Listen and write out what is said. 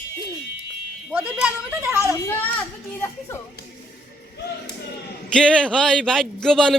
বৌদি বেলুন তো দেখা যাচ্ছে না, তুমি কি দেখতেছো? কে হয় ভাগ্যবান?